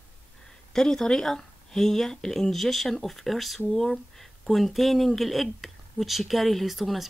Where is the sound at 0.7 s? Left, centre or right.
Centre.